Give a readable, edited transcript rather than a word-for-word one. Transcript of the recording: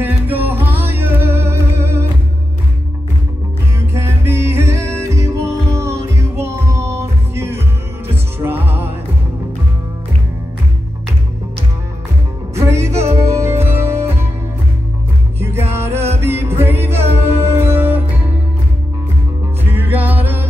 Can go higher. You can be anyone you want if you just try. Braver, you gotta be braver. You gotta.